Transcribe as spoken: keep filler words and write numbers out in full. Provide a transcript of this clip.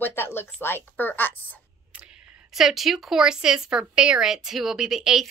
What that looks like for us. So two courses for Barrett, who will be the eighth.